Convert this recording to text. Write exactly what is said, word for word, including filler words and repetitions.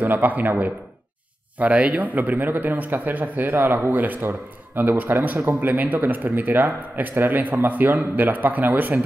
De una página web. Para ello, lo primero que tenemos que hacer es acceder a la Google Store, donde buscaremos el complemento que nos permitirá extraer la información de las páginas web.